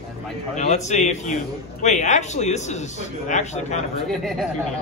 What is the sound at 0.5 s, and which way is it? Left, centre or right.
A man's voice, left.